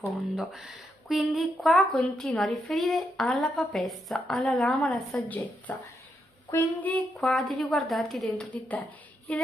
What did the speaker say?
Fondo. Quindi qua continuo a riferire alla papessa, alla lama, alla saggezza. Quindi qua devi guardarti dentro di te. Il